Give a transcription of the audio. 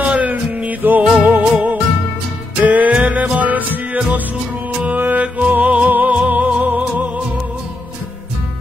Al nido, eleva al cielo su ruego.